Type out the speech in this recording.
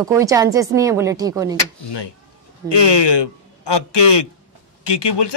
तो कोई चांसेस नहीं है बोले ठीक होने के? नहीं। ये आपके की बोलते।